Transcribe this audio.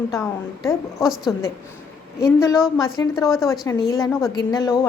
ఉంటే వస్తుంది. ఇందులో మసిలిన తర్వాత వచ్చిన నీళ్ళను ఒక గిన్నెలో.